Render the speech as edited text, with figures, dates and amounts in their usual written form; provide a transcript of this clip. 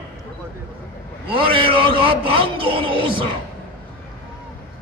我らが坂東の長。